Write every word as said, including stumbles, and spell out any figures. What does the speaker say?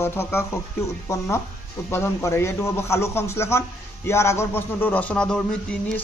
থকা শক্তি উৎপন্ন উৎপাদন কৰে। এইটো হ'ব সালোক সংশ্লেষণ। ইয়াৰ আগৰ প্ৰশ্নটো ৰচনাধৰ্মী তিনি।